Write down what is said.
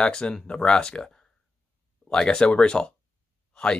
Jackson, Nebraska. Like I said with Breece Hall, height.